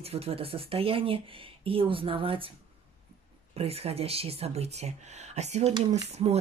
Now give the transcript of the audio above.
Вот в это состояние и узнавать происходящие события. А сегодня мы смотрим.